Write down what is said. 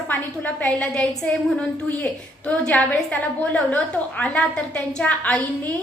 पाणी तुला प्यायला द्यायचंय म्हणून तू ये. तो ज्यावेळेस त्याला बोलवलं, तो आला, तर त्यांच्या आईनी.